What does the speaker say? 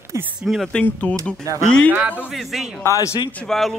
Piscina, tem tudo. E do vizinho. A gente vai alugar.